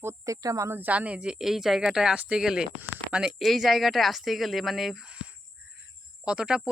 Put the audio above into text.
প্রত্যেকটা মানুষ জানে যে এই জায়গাটায় আসতে গেলে, মানে এই জায়গাটায় আসতে গেলে মানে কতটা।